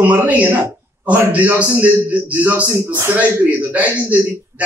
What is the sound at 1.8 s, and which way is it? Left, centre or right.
A man's voice, centre.